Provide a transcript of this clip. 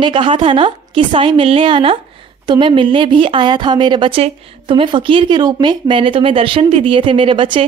ने कहा था ना कि साईं मिलने आना, तो मैं मिलने भी आया था मेरे बच्चे। तुम्हें फकीर के रूप में मैंने तुम्हें दर्शन भी दिए थे मेरे बच्चे।